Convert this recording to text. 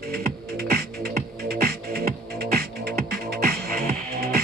(no speech)